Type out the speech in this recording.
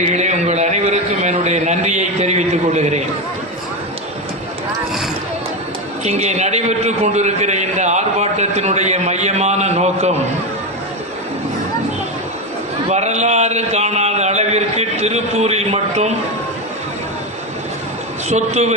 உங்கள் அனைவருக்கும் என்னுடைய நன்றியை தெரிவித்துக் கொள்கிறேன். இங்கே நடைபெற்றுக் கொண்டிருக்கிற இந்த ஆர்ப்பாட்டத்தினுடைய மையமான நோக்கம், வரலாறு காணாத அளவிற்கு திருப்பூரில் மட்டும் சொத்து.